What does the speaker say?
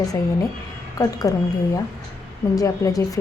साह्याने कट करून घेऊया. म्हणजे आपलं जे.